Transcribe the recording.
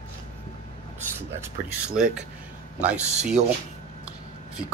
That's pretty slick. Nice seal. If you